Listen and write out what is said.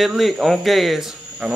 Lick on gas. I don't.